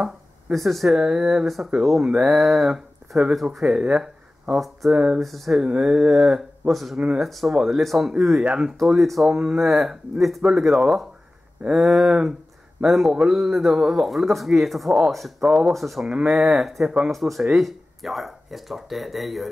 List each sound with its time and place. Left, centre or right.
0.0 s speech: centre
5.2 s speech: centre
5.6 s speech: centre
16.1 s speech: centre
16.5 s speech: centre